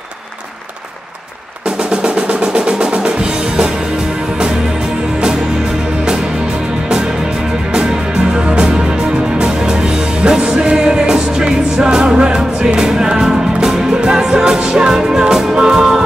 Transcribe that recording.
The city streets are empty now. The lights don't shine no more.